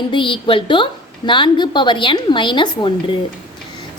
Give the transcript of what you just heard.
5 equal to 4 power n minus 1.